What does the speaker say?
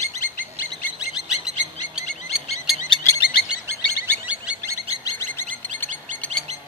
(no speech)